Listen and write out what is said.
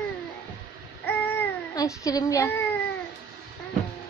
Ice cream ya.